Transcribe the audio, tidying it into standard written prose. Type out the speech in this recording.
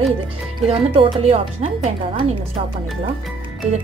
இது வந்து totally optional, வேண்டாம்னா நீங்கள் ஸ்டாப் பண்ணிக்கலாம். இது.